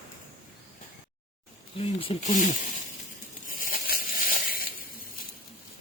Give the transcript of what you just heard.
Ano yung cellphone niya?